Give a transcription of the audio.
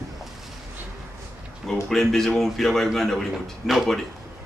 Ng'obukulembeze bw'omupiira gwa Uganda buli buti. Nobody.